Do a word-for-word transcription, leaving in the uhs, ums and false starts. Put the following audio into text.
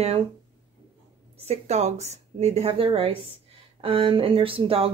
Know, sick dogs need to have their rice. Um, and there's some dog